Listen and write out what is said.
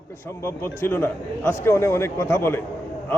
সম্ভব ছিল না। আজকে অনেক অনেক কথা বলে।